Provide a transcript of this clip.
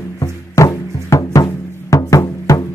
(no speech)